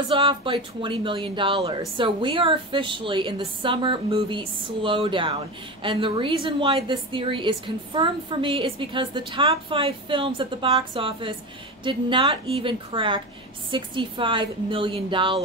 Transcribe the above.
Was off by $20 million. So we are officially in the summer movie slowdown. And the reason why this theory is confirmed for me is because the top 5 films at the box office did not even crack $65 million.